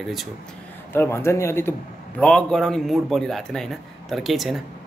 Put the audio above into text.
छु। तर भन्छ नि अलि त्यो भ्लग गराउने मुड बनिरहेको थिएन होइन, तर केही छैन।